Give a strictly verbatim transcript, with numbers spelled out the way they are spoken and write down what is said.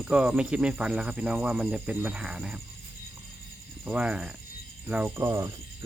ก็ไม่คิดไม่ฝันแล้วครับพี่น้องว่ามันจะเป็นปัญหานะครับ เพราะว่า เราก็